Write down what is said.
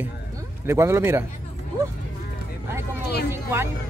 ¿De cuándo lo mira? Hace como 5 años.